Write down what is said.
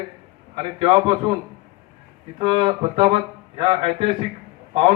आणि तेव्हापासून इथं खुलताबाद ह्या ऐतिहासिक पावन.